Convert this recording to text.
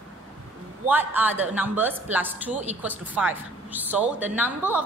What are the numbers plus 2 equals to 5? So the number of